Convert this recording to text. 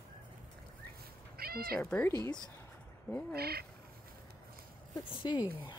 These are birdies. Yeah. Let's see.